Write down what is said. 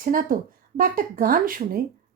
না তো, বা একটা গান শুনে।